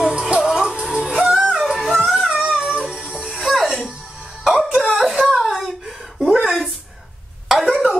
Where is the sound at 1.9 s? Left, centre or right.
Centre.